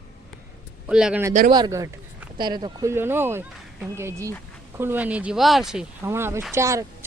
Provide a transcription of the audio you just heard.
ઓલા કને દરબારગઢ અત્યારે તો ખુલ્લો ન હોય, કેમ કે હજી ખુલવાની હજી વાર છે. હમણાં પછી 4.